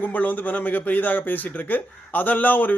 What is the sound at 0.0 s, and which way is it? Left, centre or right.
A man's voice, left.